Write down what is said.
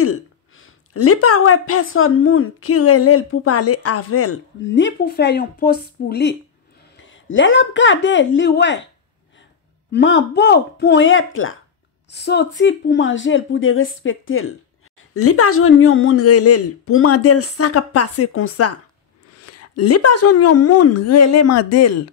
Li pa wè pèsòn moun ki rele l pou pale avè l, ni pou fè yon post pou li. Lè l ap gade, li wè manbo ponyèt la soti pou manje l, pou derespekte l. Li pa jwenn yon moun rele l pou mande l sa k ap pase konsa. Li pa jwenn yon moun rele mande l.